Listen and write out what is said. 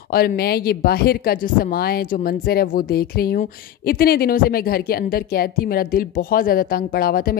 और मैं ये बाहर का जो समा है, जो मंज़र है, वो देख रही हूँ। इतने दिनों से मैं घर के अंदर कैद थी, मेरा दिल बहुत ज़्यादा तंग पड़ा हुआ था।